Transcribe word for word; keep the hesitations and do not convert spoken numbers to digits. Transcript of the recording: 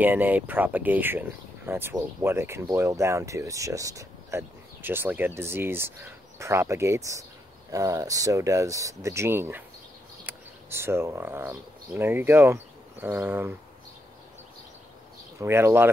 N A propagation. That's what, what it can boil down to. It's just a, just like a disease propagates, uh, so does the gene. So um, there you go. Um, we had a lot of